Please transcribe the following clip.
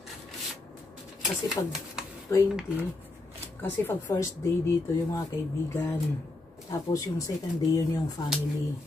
Kasi pag 20, kasi pag first day dito yung mga kaibigan. Tapos yung second day yun yung family.